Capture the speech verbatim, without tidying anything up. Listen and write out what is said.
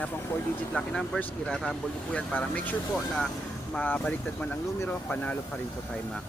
Pong four-digit lucky numbers, irarumble niyo po yan para make sure po na mabaliktad man ang numero, panalo pa rin po tayo mga.